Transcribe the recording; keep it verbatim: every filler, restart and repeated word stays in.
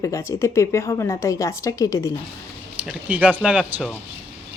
গাছ, এতে পেঁপে হবে না, তাই গাছটা কেটে দিলাম। এটা কি গাছ লাগাচ্ছ?